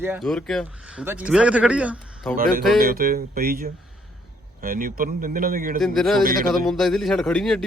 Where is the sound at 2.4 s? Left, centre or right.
Right.